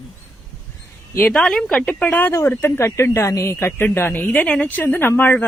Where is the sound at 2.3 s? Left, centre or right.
Left.